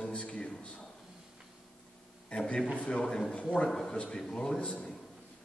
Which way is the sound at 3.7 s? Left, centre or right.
Centre.